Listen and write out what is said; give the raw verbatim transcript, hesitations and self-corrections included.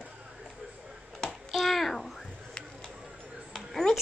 Ow. I'm